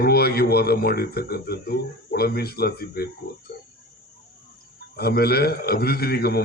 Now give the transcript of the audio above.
ಬಲವಾಗಿ ವಾದ ಮಾಡಿರ್ತಕ್ಕಂಥದ್ದು ಒಳ ಮೀಸಲಾತಿ ಬೇಕು ಅಂತ. ಆಮೇಲೆ ಅಭಿವೃದ್ಧಿ ನಿಗಮ.